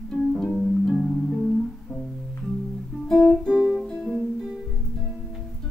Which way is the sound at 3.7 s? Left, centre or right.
Centre.